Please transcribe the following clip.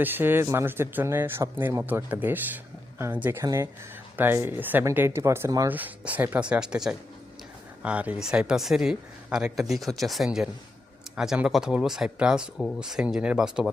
দেশের মানুষদের জন্য স্বপ্নের মতো একটা দেশ, যেখানে প্রায় 70-80% মানুষ সাইপ্রাসে আসতে চায়। আর এই সাইপ্রাসেরই আর একটা দিক হচ্ছে সেনজেন। আজ আমরা কথা বলবো সাইপ্রাস ও সেনজেনের বাস্তবতা।